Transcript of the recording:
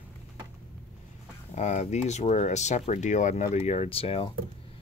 These were a separate deal at another yard sale.